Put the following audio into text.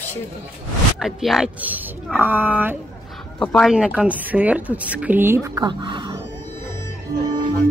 Опять попали на концерт, тут скрипка.